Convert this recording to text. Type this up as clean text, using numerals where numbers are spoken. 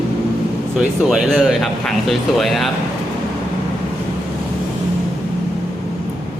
สวยๆเลยครับ ถังสวยๆนะครับ